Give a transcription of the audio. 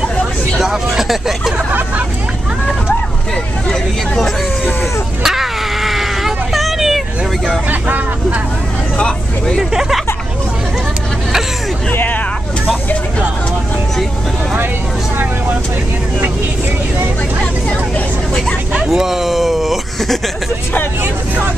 Stop. Okay, yeah, if you get closer, I can see your face. Ah, funny. There we go. Ah, wait. Yeah. See? Alright, does anybody want to play again or no? I can't hear you. Whoa.